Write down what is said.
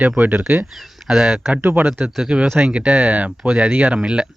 போயிட்டு இருக்குது. அதை கட்டுப்படுத்துறதுக்கு விவசாயிங்கிட்ட போதிய அதிகாரம் இல்லை.